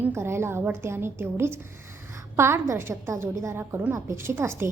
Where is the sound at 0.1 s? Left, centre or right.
Right.